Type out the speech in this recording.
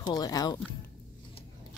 Pull it out.